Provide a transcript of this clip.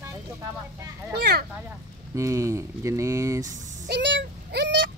Nih, jenis. Ini.